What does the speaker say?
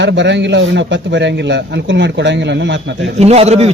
ಯಾರು ಬರಂಗಿಲ್ಲ, ಅವ್ರಿಗೆ ನಾವು ಪತ್ತು ಬರೆಯಂಗಿಲ್ಲ, ಅನುಕೂಲ ಮಾಡಿ ಕೊಡಂಗಿಲ್ಲ ಅನ್ನೋ ಮಾತು ಮಾತಾಡಿದ್ರು. ಇನ್ನೂ ಅದ್ರ ಬಿ.